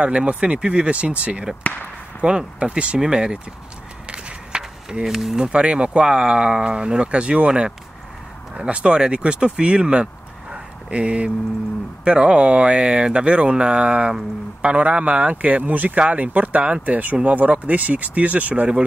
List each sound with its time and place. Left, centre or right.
0.0 s speech: right
4.1 s a sound: right
5.0 s speech: centre
5.4 s speech: right
10.5 s a sound: right
12.0 s speech: right